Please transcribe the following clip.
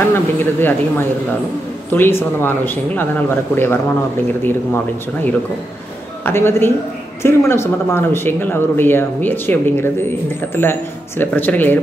அப்படிங்கிறது அதிகமாக இருந்தாலும் தொழில் சம்மந்தமான விஷயங்கள், அதனால் வரக்கூடிய வருமானம் அப்படிங்கிறது இருக்குமா அப்படின்னு சொன்னால் இருக்கும். அதே மாதிரி திருமணம் சம்மந்தமான விஷயங்கள், அவருடைய முயற்சி அப்படிங்கிறது இந்த இடத்துல சில பிரச்சனைகள்.